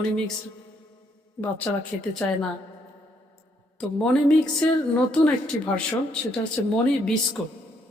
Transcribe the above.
মনিমিক্স বাচ্চারা খেতে চায় না। তো মনিমিক্সের নতুন একটি ভার্সন, সেটা হচ্ছে মনি বিস্কুট।